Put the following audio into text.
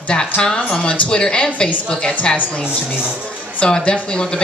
.com. I'm on Twitter and Facebook at Tasleem Jamilah. So I definitely want the